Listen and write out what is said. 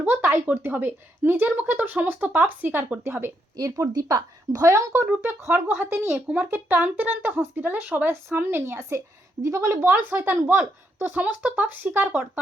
তাই করতে হবে, নিজের মুখে তোর সমস্ত পাপ স্বীকার করতে হবে। এরপর দীপা ভয়ঙ্কর রূপে খড়গ হাতে নিয়ে কুমারকে টানতে টানতে হসপিটালের সবাই সামনে নিয়ে আসে। দীপা বলে, বল শয়তান বল, তোর সমস্ত পাপ স্বীকার কর।